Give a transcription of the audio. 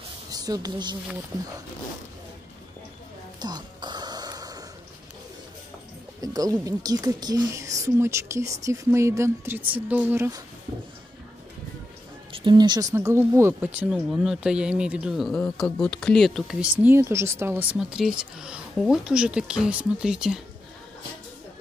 Все для животных. Так. Голубенькие какие сумочки. Steve Madden, 30 долларов. Что-то меня сейчас на голубое потянуло. Но это я имею в виду, как бы вот к лету, к весне тоже стала смотреть. Вот уже такие, смотрите.